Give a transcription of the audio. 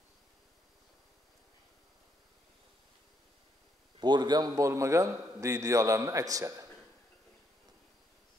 Bo'lgan bo'lmagan deydiyolarni aytishadi.